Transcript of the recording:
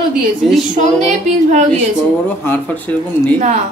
দিয়েছে, নিঃসন্দেহে পিস ভালো দিয়েছে। বড় বড় হাড় ফাড় সেরকম নেই। না।